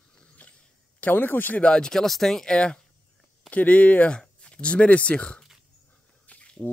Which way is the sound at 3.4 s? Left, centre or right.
Left.